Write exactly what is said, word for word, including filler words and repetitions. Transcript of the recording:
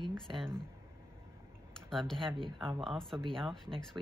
And love to have you. I will also be off next week.